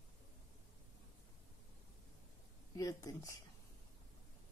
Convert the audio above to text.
25.